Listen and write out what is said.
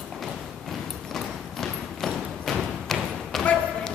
Right flank.